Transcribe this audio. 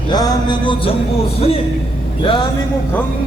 대한민국 정부 수립, 대한민국.